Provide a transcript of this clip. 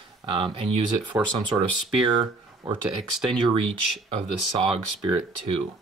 and use it for some sort of spear or to extend your reach of the SOG Spirit 2.